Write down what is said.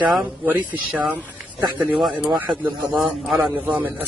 الشام وريف الشام تحت لواء واحد للقضاء على نظام الأسد.